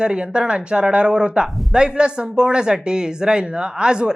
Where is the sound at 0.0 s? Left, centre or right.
Right.